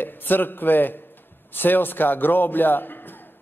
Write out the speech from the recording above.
Crkve, seoska groblja.